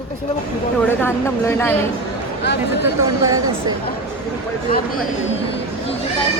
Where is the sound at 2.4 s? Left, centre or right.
Left.